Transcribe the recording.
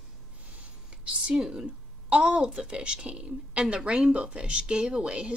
Soon all the fish came, and the rainbow fish gave away his